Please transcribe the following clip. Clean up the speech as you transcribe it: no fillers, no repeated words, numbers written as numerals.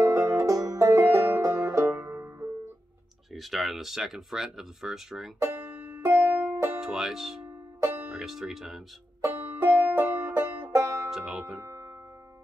So you start on the second fret of the first string, twice, or I guess three times, to open.